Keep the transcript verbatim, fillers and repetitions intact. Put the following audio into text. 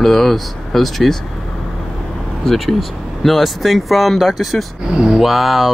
What are those? Are those trees? Those are trees. No, that's the thing from Doctor Seuss. Wow.